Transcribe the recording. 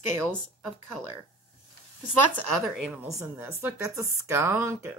Scales of Color. There's lots of other animals in this. Look, that's a skunk.